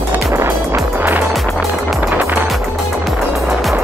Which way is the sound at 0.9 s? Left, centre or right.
Right.